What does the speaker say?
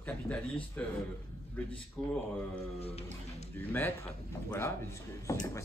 Capitaliste, le discours du maître, voilà, c'est.